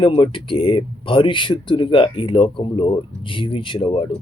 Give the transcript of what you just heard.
మట్టుకే పరిశుద్ధునిగా ఈ లోకంలో జీవించినవాడు.